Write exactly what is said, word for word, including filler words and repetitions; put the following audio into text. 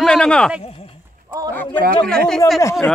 នេះហ្នឹងហ៎។ អូនមិនជួបទេ។